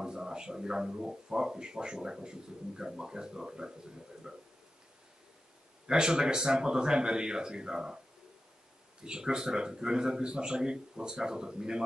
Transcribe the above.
Minimalizálásra irányuló fa- és fasor rekonstrukciós munkákba kezd el a következő hetekben. Elsődleges szempont az emberi élet védelme és a közterületi környezetbiztonsági kockázatok.